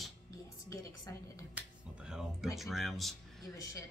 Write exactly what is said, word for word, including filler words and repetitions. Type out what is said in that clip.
Yes, get excited. What the hell? Bills, Rams. Give a shit.